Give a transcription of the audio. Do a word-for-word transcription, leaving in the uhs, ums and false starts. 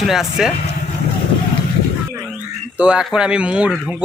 শুনে আসছে। তো এখন আমি মুড় ঢুকবো।